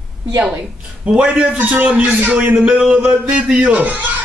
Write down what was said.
Yelling. But why do you have to turn on Musical.ly in the middle of a video?